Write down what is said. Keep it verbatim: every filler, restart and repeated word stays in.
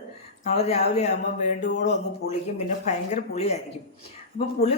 നാളെ രാവിലെ ആകുമ്പം വേണ്ടുവോളം അങ്ങ് പുളിക്കും. പിന്നെ ഭയങ്കര പുളിയായിരിക്കും. അപ്പോൾ പുളി.